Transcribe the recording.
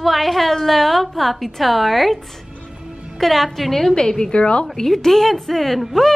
Why, hello, Poppy Tart. Good afternoon, baby girl. Are you dancing? Woo!